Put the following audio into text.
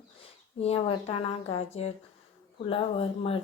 અહીંયા વટાણા, ગાજર, ફુલાવર, મરચાં.